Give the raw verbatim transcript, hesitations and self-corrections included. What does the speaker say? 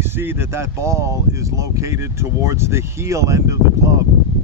See that that ball is located towards the heel end of the club.